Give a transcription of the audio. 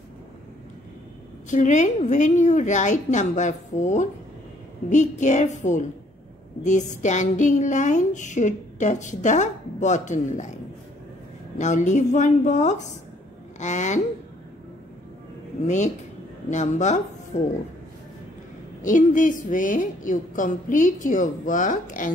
Children, when you write number 4, be careful. The standing line should touch the bottom line. Now leave one box and make number 4. In this way, you complete your work and